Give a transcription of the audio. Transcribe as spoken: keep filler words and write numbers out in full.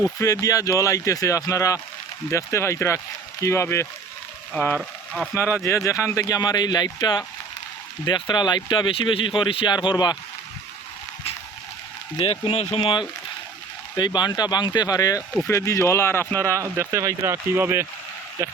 উপরে দিয়া জল আইতেছে, আপনারা দেখতে পাইতরা কিভাবে। আর আপনারা যে যেখান থেকে আমার এই লাইভটা দেখতরা, লাইভটা বেশি বেশি করে শেয়ার করবা। যে কোনো সময় এই বানটা ভাঙতে পারে, উপরে দিয়ে জল। আর আপনারা দেখতে পাইতরা কিভাবে।